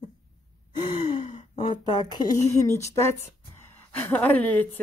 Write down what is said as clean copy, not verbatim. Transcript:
Вот так. И мечтать о лете.